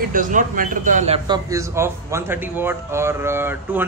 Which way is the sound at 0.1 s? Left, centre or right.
Right.